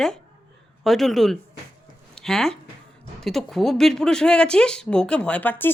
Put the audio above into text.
ওই টুলটুল, হ্যাঁ তুই তো খুব বীরপুরুষ হয়ে গেছিস, বউকে ভয় পাচ্ছিস।